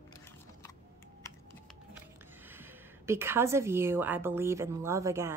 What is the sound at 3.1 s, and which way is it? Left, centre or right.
A woman's voice, centre.